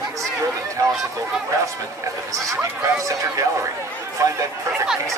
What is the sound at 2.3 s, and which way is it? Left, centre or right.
Speech, right.